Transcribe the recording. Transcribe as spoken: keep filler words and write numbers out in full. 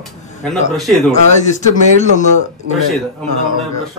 എണ്ണ ബ്രഷ് ചെയ്ത് കൊടുക്കും. ജസ്റ്റ് മേളിലൊന്ന് ബ്രഷ് ചെയ്ത് നമ്മുടെ നമ്മുടെ ബ്രഷ്.